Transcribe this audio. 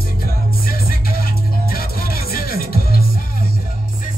Sie sika. Yakubu sie.